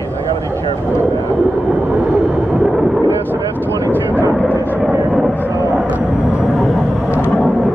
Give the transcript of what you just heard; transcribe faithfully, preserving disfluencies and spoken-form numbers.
I gotta be careful with that. We have some F twenty-two competition here. So.